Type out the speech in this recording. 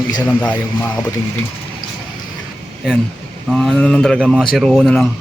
Isa lang tayo mga kabutingting. Ayan, mga ano na lang talaga, mga siruho na lang.